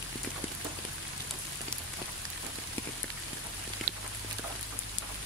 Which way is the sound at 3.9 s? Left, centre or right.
Right.